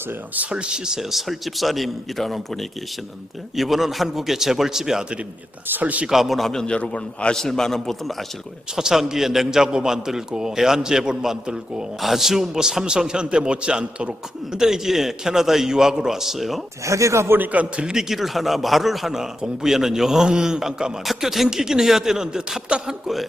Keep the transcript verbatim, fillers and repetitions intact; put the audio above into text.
설씨세 설집사님이라는 분이 계시는데 이분은 한국의 재벌집의 아들입니다. 설씨 가문하면 여러분 아실 만한 분들은 아실 거예요. 초창기에 냉장고 만들고 대한제본 만들고 아주 뭐 삼성 현대 못지않도록 큰. 근데 이제 캐나다에 유학을 왔어요. 대학에 가보니까 들리기를 하나 말을 하나 공부에는 영 깜깜한. 학교 댕기긴 해야 되는데 답답한 거예요.